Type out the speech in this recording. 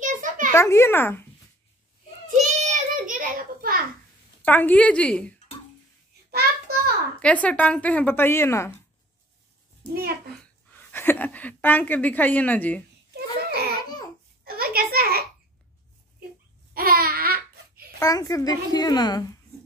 टांगिए ना। गिरेगा पापा। टांगिए जी। पापा कैसे टांगते हैं बताइए ना। नहीं आता। टांग के दिखाइए ना जी। कैसा है? कैसा है? टांग के देखिए ना।